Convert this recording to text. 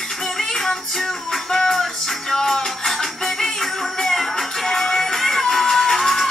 Maybe I'm too emotional, maybe you never cared at all.